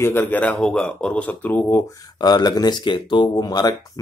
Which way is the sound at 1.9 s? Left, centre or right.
Left.